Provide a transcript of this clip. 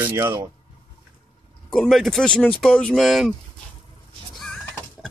The other one. Gonna make the fisherman's pose, man.